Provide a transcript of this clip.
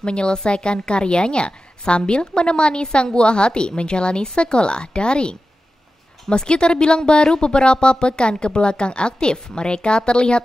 Menyelesaikan karyanya sambil menemani sang buah hati menjalani sekolah daring. Meski terbilang baru beberapa pekan ke belakang aktif, mereka terlihat